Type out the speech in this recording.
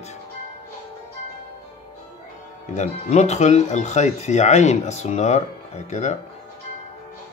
إذا ندخل الخيط في عين الصنار هكذا.